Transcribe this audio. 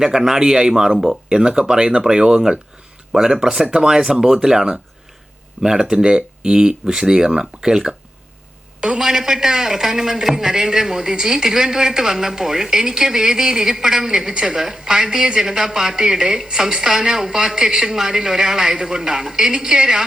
കണ്ണാടിയായി മാറുമ്പോൾ എന്നൊക്കെ പറയുന്ന പ്രയോഗങ്ങൾ വളരെ പ്രസക്തമായ സംഭവത്തിലാണ് മാഡത്തിന്റെ ഈ വിശദീകരണം. കേൾക്കാം. ബഹുമാനപ്പെട്ട പ്രധാനമന്ത്രി നരേന്ദ്രമോദിജി തിരുവനന്തപുരത്ത് വന്നപ്പോൾ എനിക്ക് വേദിയിൽ ഇരിപ്പിടം ലഭിച്ചത് ഭാരതീയ ജനതാ പാർട്ടിയുടെ സംസ്ഥാന ഉപാധ്യക്ഷന്മാരിൽ ഒരാളായതുകൊണ്ടാണ്. എനിക്ക്.